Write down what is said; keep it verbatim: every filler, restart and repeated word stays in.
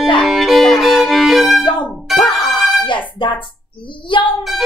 Da, da, yum, pa. Yes, that's yum.